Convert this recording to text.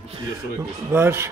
Vaš.